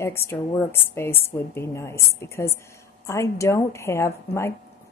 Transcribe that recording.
Extra workspace would be nice because I don't have my.